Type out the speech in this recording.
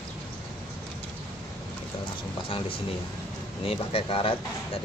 Kita langsung pasang di sini ya. Ini pakai karet.